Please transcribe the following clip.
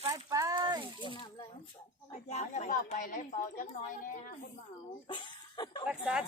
ไปไป ไปไหลเป่าจักหน่อยแน่ฮะคุณมาเอา รักษา